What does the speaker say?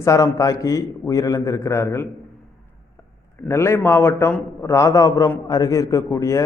மின்சாரம் தாக்கி உயிரிழந்திருக்கிறார்கள். நெல்லை மாவட்டம் ராதாபுரம் அருகே இருக்கக்கூடிய